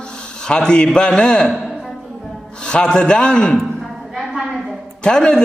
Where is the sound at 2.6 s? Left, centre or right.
Centre.